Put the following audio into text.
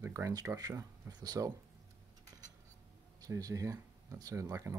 The grain structure of the cell. So you see here, that's like an